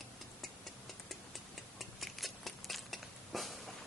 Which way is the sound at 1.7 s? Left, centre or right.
Centre.